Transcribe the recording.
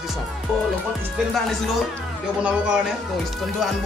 চাওক। তো লগত ষ্টেণ্ড এটা আনিছিলোঁ ভিডিঅ' বনাবৰ কাৰণে। তো ষ্টেণ্ডটো।